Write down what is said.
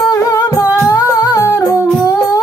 عاره.